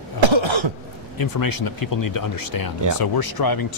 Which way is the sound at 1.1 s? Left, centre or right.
Left.